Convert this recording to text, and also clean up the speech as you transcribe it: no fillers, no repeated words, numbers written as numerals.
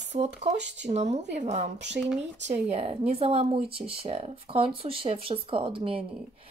Słodkości, no mówię Wam, przyjmijcie je, nie załamujcie się, w końcu się wszystko odmieni.